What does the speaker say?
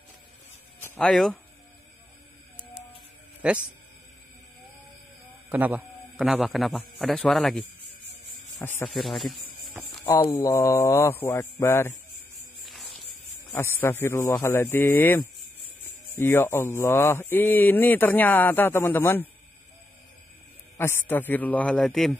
Ayo. Yes. Kenapa? Kenapa? Kenapa? Ada suara lagi. Astagfirullahaladzim. Allahu Akbar. Astagfirullahaladzim. Ya Allah, ini ternyata teman-teman. Astagfirullahaladzim.